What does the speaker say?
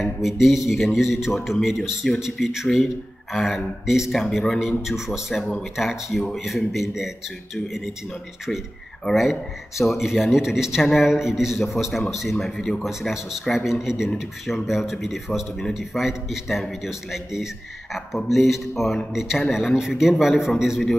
And with this, you can use it to automate your COTP trade, and this can be running 24/7 without you even being there to do anything on the trade. All right, so if you are new to this channel, if this is the first time of seeing my video, consider subscribing, hit the notification bell to be the first to be notified each time videos like this are published on the channel. And if you gain value from this video,